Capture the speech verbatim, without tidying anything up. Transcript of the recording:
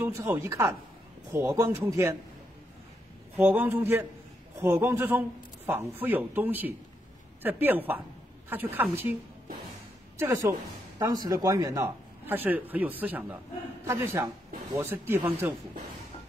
钟之后一看，火光冲天，火光冲天，火光之中仿佛有东西在变化，他却看不清。这个时候，当时的官员呢，他是很有思想的，他就想，我是地方政府。